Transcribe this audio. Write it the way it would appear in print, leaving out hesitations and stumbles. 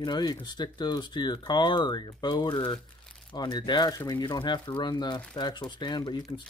You can stick those to your car or your boat or on your dash. I mean, you don't have to run the actual stand, but you can